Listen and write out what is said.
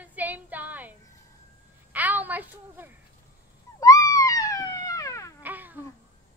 The same time. Ow, my shoulder. Ow.